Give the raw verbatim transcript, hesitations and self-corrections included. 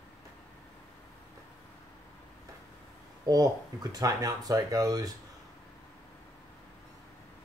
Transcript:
Or you could tighten it up so it goes.